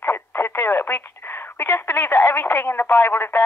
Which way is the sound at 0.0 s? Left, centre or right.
Left.